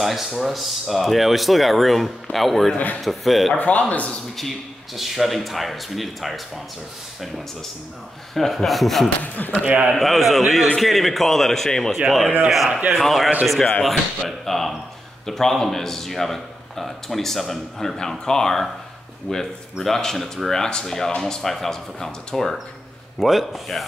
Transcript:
Size for us. Yeah, we still got room outward to fit. Our problem is we keep just shredding tires. We need a tire sponsor, if anyone's listening. Yeah, that was a you can't even call that a shameless plug. Yeah, holler at this guy. But the problem is you have a 2,700 pound car with reduction at the rear axle, you got almost 5,000 foot-pounds of torque. What? Yeah.